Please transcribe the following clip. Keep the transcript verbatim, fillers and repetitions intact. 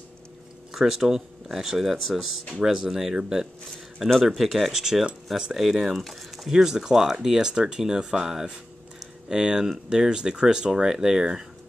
Crystal. Actually, that's a resonator, but another PICAXEs chip. That's the eight M. Here's the clock, D S thirteen oh five, and there's the crystal right there.